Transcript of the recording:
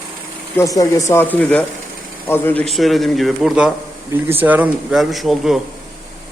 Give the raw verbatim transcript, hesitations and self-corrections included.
Gösterge saatini de az önceki söylediğim gibi burada bilgisayarın vermiş olduğu.